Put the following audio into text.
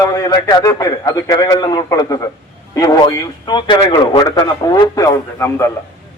ಇಲಾಖೆ ಅದೇ ಬೇರೆ, ಅದು ಕೆರೆಗಳನ್ನ ನೋಡ್ಕೊಳ್ಳುತ್ತೆ ಸರ್. ಇಷ್ಟು ಕೆರೆಗಳು ಒಡೆತನ ಪೂರ್ತಿ ಅವ್ರದ್ದೇ, ನಮ್ದಲ್ಲ.